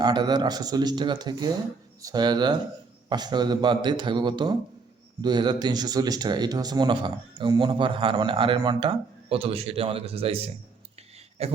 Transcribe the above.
8,840 টাকা থেকে 6,500 টাকা যদি বাদ দিই, থাকবে কত? 2,340 টাকা। এটা হচ্ছে মুনাফা। এবং মুনাফার হার মানে আর এর মানটা কত বেশি, এটা আমাদের কাছে চাইছে। এখন।